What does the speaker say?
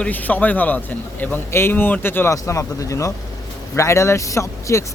করি সবাই ভালো আছেন এবং এই মুহূর্তে চলে আসলাম আপনাদের জন্য ব্রাইডালের সবচেয়ে।